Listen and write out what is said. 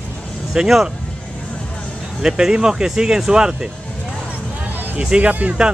Señor, le pedimos que siga en su arte y siga pintando.